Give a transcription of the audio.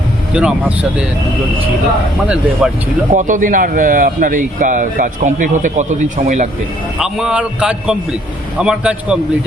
যেন আমার সাথে দুজন ছিল, মানে লেবার ছিল। কতদিন আর আপনার এই কাজ কমপ্লিট হতে কতদিন সময় লাগবে? আমার কাজ কমপ্লিট।